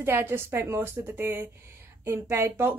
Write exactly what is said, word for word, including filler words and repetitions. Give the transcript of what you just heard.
Today I just spent most of the day in bed. Bulk.